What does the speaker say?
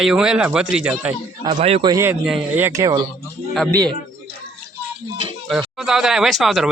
હું એલા ભત્રીજા થાય. આ ભાઈઓ કોઈ હે જ નહીં, એક હે ઓલો, આ બે. આવતા વયસમાં આવતા.